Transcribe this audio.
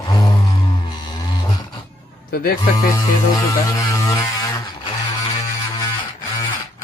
तो देख सकते हैं छेद हो चुका है।